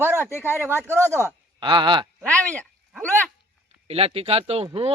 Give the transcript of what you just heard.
બરો તીખા હારે વાત કરો તો. હા હા. લાવ અહીંયા. હાલો. એટલે તીખા તો હું.